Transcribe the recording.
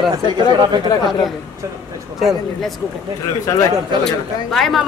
खतरा खतरा खतरा। चलो। Let's go. चलो विशाल भाई। बाय मामा।